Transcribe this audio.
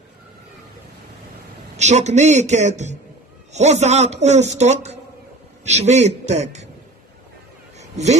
Csak néked hazát óvtak s védtek.